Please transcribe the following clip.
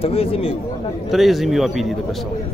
13 mil. 13 mil a pedida, pessoal.